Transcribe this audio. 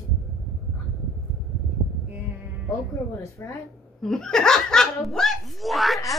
Yeah. Okra when it's fried? What? What?